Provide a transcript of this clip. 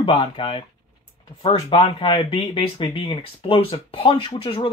Bankai. The first Bankai basically being an explosive punch, which is really